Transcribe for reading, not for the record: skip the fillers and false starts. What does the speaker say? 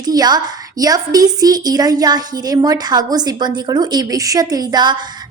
FDC Eerayya Hiremath ಹಾಗೂ ಸಿಬ್ಬಂದಿಗಳು ಈ ವಿಷಯ ತಿಳಿದ.